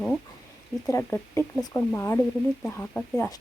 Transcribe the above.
ಈ ಥರ ಗಟ್ಟಿ ಕಲಿಸ್ಕೊಂಡು ಮಾಡಿದ್ರೂ ಇದನ್ನ ಹಾಕೋಕ್ಕೆ ಅಷ್ಟು.